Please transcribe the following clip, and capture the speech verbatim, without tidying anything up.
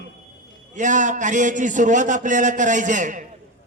या कार्याची सुरुवात आपल्याला करायची आहे.